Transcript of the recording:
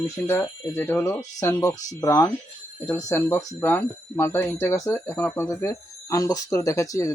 মেশিনটা যেটা হলো স্যান্ডবক্স ব্র্যান্ড, এটা হলো স্যান্ডবক্স ব্র্যান্ড। মালটা ইনটেক আছে। এখন আপনাদেরকে আনবক্স করে দেখাচ্ছি।